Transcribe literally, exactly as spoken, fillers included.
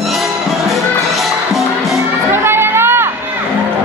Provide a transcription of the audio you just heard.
Let's go, Diana!